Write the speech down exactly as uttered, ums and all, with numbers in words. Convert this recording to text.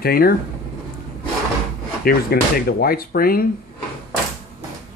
Container. Here we're gonna take the white spring.